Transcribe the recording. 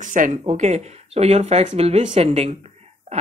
Send. Okay, so your fax will be sending.